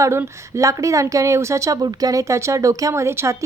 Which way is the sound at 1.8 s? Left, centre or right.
Right.